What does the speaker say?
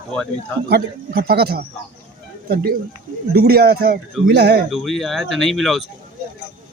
दो आदमी था। घाट घाट फाका था। तो डुबरी आया था, मिला है? डुबरी आया तो नहीं मिला उसको।